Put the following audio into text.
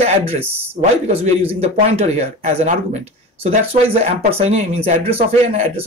Address. Why? Because we are using the pointer here as an argument. So that's why the ampersand a means address of a and address.